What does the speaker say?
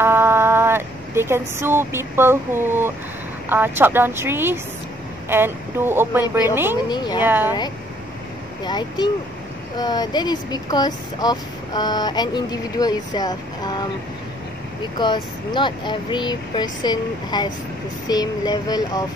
They can sue people who chop down trees and do open burning. Maybe Open burning, yeah, correct. Yeah, I think that is because of an individual itself. Because not every person has the same level of